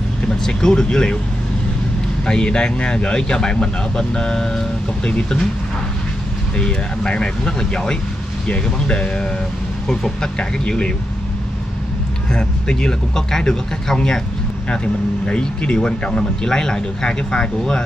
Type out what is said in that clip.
Thì mình sẽ cứu được dữ liệu. Tại vì đang gửi cho bạn mình ở bên công ty vi tính, thì anh bạn này cũng rất là giỏi về cái vấn đề khôi phục tất cả các dữ liệu. Tuy nhiên là cũng có cái được có cái không nha. Thì mình nghĩ cái điều quan trọng là mình chỉ lấy lại được hai cái file của.